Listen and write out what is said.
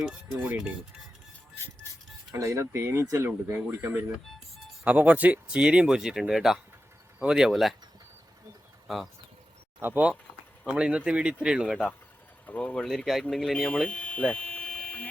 ഇതും കൂടി ഉണ്ട് ഇതിന്. കണ്ടോ, ഇതിനകത്ത് തേനീച്ചെല്ലാം ഉണ്ട്, തേൻ കുടിക്കാൻ വരുന്നത്. അപ്പോൾ കുറച്ച് ചീരയും പൊരിച്ചിട്ടുണ്ട് കേട്ടാ. അത് മതിയാവും അല്ലേ? ആ, അപ്പോൾ നമ്മൾ ഇന്നത്തെ വീഡിയോ ഇത്രയേ ഉള്ളൂ കേട്ടാ. അപ്പോൾ വെള്ളരിക്കായിട്ടുണ്ടെങ്കിൽ ഇനി നമ്മൾ അല്ലേ?